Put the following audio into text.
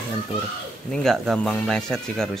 Lentur. Ini nggak gampang meleset sih kardus.